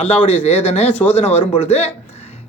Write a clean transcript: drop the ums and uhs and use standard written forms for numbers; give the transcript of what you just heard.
அல்லாஹ்வுடைய வேதனை சோதனை வரும் பொழுது.